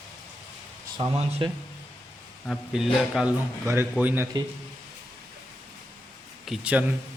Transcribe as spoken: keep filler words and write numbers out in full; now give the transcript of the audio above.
સામાન છે. આ પિલ્લર કાલનું, ઘરે કોઈ નથી. કિચન.